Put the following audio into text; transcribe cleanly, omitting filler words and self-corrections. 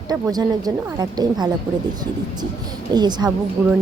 একটা বোঝানোর জন্য আর একটা আমি ভালো করে দেখিয়ে দিচ্ছি। এই যে সাবু গুঁড়ো।